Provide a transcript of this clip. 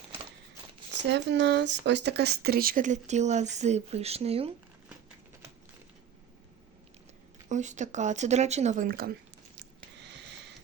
Це в нас ось така стрічка для тіла з вишнею. Ось така. Це, до речі, новинка.